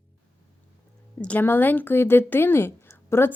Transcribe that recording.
Для маленької дитини.